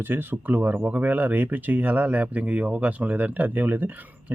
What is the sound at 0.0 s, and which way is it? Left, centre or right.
Speech, right.